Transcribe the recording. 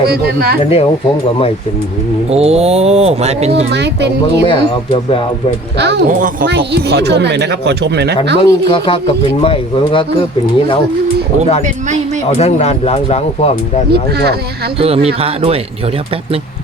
นั่นเนี่ยของผมก็ไม้เป็นหินหิน โอ้ไม้เป็นหิน โอ้ไม้เป็น เอาเบิ้ง หิน แม่เอาไป เอ้า โอ้ขอ ไม่อีหลี ขอชมหน่อยนะครับ ขอชมหน่อยนะ คันเบิ้งคักๆก็เป็นไม้คักๆก็เป็นหินเอา โอ้ ด้าน เป็นไม้ไม่ เอาทั้งด้านหลังหลังพร้อมด้าน มี หลังพร้อม พระเลยหัน เออมีพระด้วย เดี๋ยวเดี๋ยวแป๊บนึง